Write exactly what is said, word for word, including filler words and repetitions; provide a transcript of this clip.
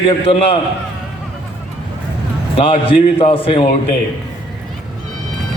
చెప్తున్నా, నా జీవితాశయం ఒకటే.